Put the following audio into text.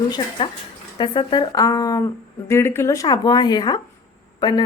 घेऊ शकता. तसं तर 1.5 किलो शाबू आहे हा, पण.